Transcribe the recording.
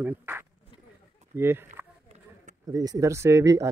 ये अभी इधर से भी।